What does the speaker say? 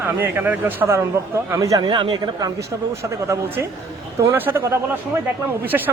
আমি এখানের একজন সাধারণ ভক্ত, আমি জানি না, আমি এখানে প্রাণকৃষ্ণ প্রভুর সাথে কথা বলছি। তো ওনার সাথে কথা বলার সময় দেখলাম অফিসের সামনে।